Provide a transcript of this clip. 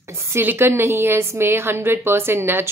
Silicon नहीं है इसमें, 100% नेचुरल।